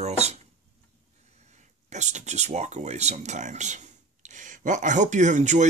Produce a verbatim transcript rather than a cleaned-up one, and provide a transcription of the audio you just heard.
Girls. Best to just walk away sometimes. Well, I hope you have enjoyed.